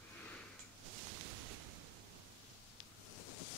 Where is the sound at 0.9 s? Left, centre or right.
Right.